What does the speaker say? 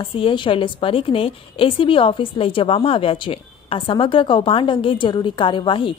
CA Shailesh પરીખને ACB office લઈ જવામાં આવ્યા છે. આ સમગ્ર કૌભાંડ અંગે જરૂરી કાર્યવાહી.